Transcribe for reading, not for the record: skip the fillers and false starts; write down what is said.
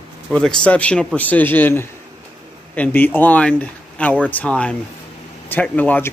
With exceptional precision and beyond our time technological.